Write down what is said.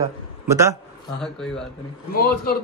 बता। हाँ कोई बात नहीं। मौज कर।